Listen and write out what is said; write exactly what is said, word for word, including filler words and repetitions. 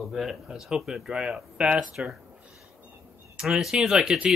Bit. I was hoping it'd dry out faster. I mean, it seems like it's